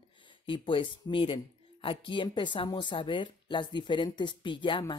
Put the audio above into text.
Y pues miren, aquí empezamos a ver las diferentes pijamas.